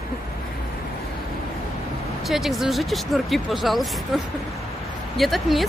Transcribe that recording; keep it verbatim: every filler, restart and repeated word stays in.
Чатик, завяжите шнурки, пожалуйста. Я так мне.